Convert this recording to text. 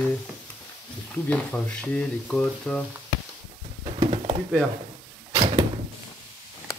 C'est tout bien tranché, les côtes. Super.